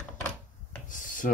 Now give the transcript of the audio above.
So.